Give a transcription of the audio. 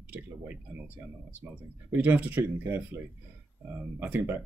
Particular weight penalty on the smelting. But you do have to treat them carefully. I think back